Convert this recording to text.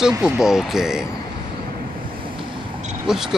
Super Bowl game. What's